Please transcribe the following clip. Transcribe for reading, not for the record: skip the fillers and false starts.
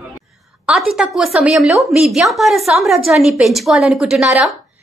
అతి తక్కువ సమయంలో మీ వ్యాపార సామ్రాజ్యాన్ని పెంచుకోవాలనుకుంటున్నారా?